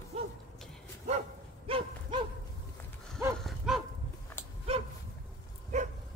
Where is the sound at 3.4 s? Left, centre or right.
Centre.